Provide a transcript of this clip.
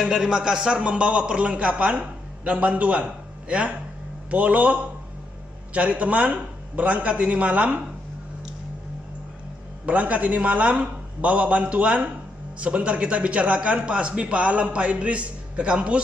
Dari Makassar membawa perlengkapan dan bantuan, ya. Polo cari teman, berangkat ini malam. Berangkat ini malam, bawa bantuan. Sebentar kita bicarakan Pak Asbi, Pak Alam, Pak Idris ke kampus.